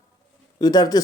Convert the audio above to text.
विद्यार्थी.